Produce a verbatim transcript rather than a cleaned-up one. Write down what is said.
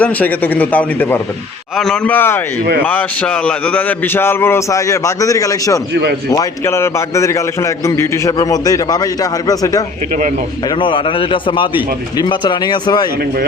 সেক্ষেত্রে কিন্তু তাও নিতে পারবেন। আর নন ভাই, মাশাআল্লাহ, তো দাদা বিশাল বড় সাইজের বাগদাদির কালেকশন। জি ভাই, জি। হোয়াইট কালারের বাগদাদির কালেকশন, একদম বিউটি শেপের মধ্যে। এটা বামে যেটা হারপিস, এটা? এটা ভাই নর। এটা নর, আটানা যেটা আছে মাদি। মাদি। ডিম বাচ্চা রানিং আছে ভাই? রানিং ভাই।